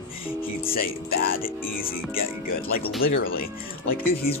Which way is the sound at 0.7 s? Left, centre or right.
Left.